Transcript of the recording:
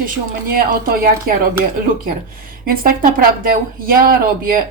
Się mnie o to, jak ja robię lukier. Więc tak naprawdę ja robię